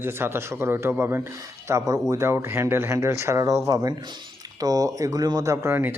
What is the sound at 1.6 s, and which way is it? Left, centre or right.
Speech, right.